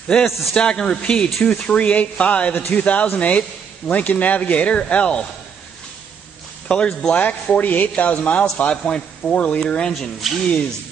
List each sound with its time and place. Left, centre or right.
0.1 s speech: centre
6.7 s speech: centre
9.6 s speech: centre
10.2 s speech: centre